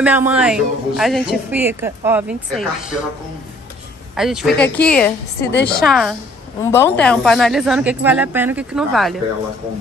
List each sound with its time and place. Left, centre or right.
0.0 s a woman's voice: centre
4.2 s a woman's voice: centre
5.5 s a woman's voice: left
5.8 s a woman's voice: centre